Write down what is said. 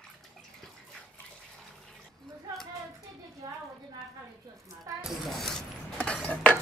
没事，还带点酒，我就拿他来票什么。